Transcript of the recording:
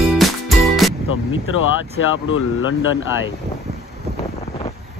તો મિત્રો, આ છે આપણું લંડન આઈ.